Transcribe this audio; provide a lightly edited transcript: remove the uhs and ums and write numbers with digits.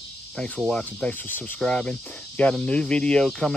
Thanks for watching. Thanks for subscribing. Got a new video coming.